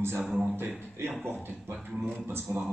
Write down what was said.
Nous avons en tête, et encore peut-être pas tout le monde, parce qu'on va